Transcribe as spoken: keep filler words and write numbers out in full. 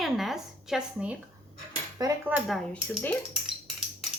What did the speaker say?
Майонез, часник перекладаю сюди.